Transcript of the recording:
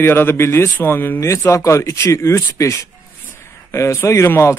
Yarada bilirik, sinonim. Cavab qalır 2, 3, 5. Sonra 26.